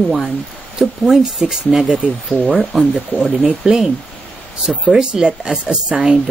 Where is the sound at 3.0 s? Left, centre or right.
Right.